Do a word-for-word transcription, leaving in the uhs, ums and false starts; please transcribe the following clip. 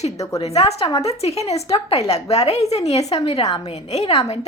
সিদ্ধ করে জাস্ট আমাদের চিকেন স্টকটাই লাগবে। আর এই যে নিয়েছি আমি রামেন, এই রামেনটা।